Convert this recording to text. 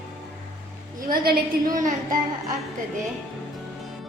ಇವಾಗಲೇ ತಿನ್ನೋಣ ಅಂತ ಆಗ್ತದೆ.